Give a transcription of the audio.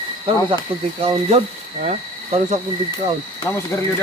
Karon saktong tigkaon jud. Ha? Karon saktong tigkaon. Namo sigarilyo.